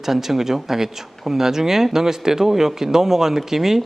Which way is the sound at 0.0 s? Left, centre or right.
Centre.